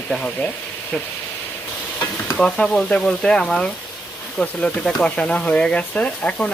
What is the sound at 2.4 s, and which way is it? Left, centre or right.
Speech, centre.